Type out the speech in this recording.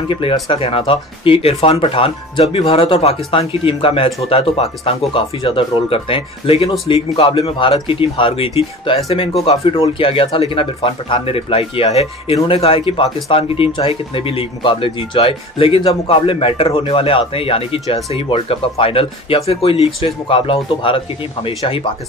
के प्लेयर्स का कहना था कि इरफान पठान जब भी भारत और पाकिस्तान की टीम का मैच होता है तो पाकिस्तान को काफी ज्यादा ट्रोल करते हैं, लेकिन उस लीग मुकाबले में भारत की टीम हार गई थी, तो ऐसे में इनको काफी ट्रोल किया गया था। लेकिन अब इरफान पठान ने रिप्लाई किया है। इन्होंने कहा है कि पाकिस्तान की टीम चाहे कितने भी लीग मुकाबले जीत जाए, लेकिन जब मुकाबले मैटर होने वाले आते हैं, यानी कि जैसे ही वर्ल्ड कप का फाइनल या फिर कोई लीग स्टेज मुकाबला हो, तो भारत की टीम हमेशा ही पाकिस्तान